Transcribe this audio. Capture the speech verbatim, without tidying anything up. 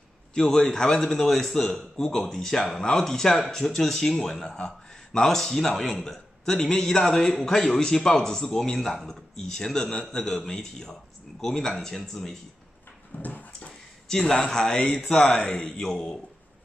就会台湾这边都会设 Google 底下了，然后底下就就是新闻了哈，然后洗脑用的，这里面一大堆，我看有一些报纸是国民党的，以前的那那个媒体哈，国民党以前自媒体，竟然还在有。